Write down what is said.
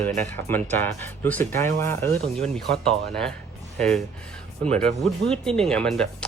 นะครับ มันจะรู้สึกได้ว่า เออ ตรงนี้มันมีข้อต่อนะ เออ มันเหมือนแบบวืดๆนิดนึงอ่ะ มันแบบ